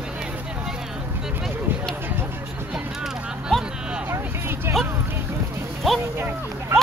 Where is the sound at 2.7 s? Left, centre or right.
Centre.